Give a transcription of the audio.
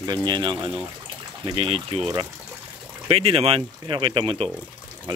Ganyan ang ano, naging itsura. Pwede naman, pero kita mo to, oh.